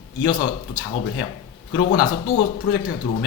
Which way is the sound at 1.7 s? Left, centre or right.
Left.